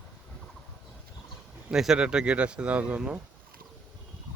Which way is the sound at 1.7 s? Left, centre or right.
Centre.